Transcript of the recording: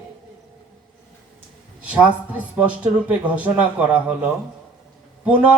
শাস্ত্রে স্পষ্টরূপে ঘোষণা করা হলো, পুনর।